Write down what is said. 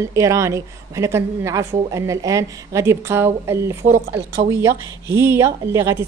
الإيراني. وحنا كنعرفوا ان الآن غادي يبقاو الفرق القوية هي اللي غادي.